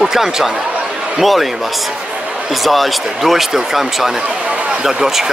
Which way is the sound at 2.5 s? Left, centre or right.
Centre.